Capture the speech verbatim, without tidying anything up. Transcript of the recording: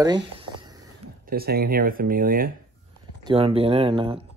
Just hanging here with Amelia. Do you want to be in it or not?